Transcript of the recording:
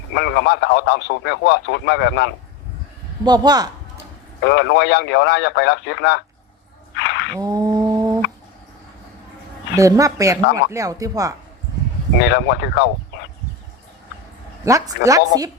มันก็มาเอาตามสูตรแม่ครัว สูตรมาแบบนั้น บ่พ่อ เออ หน่วยอย่างเดียวนะ อย่าไปหลักสิบนะ โอ้ เดินมาแปดงวดแล้วติพ่อ นี่ละงวดที่ 9 หลักสิบ